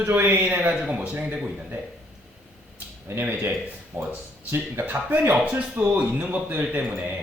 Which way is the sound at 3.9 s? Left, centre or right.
Right.